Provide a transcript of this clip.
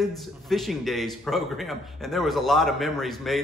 Fishing Days program, and there was a lot of memories made.